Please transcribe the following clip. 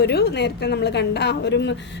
ഒരു നേരത്തെ നമ്മൾ കണ്ട ആ ഒരു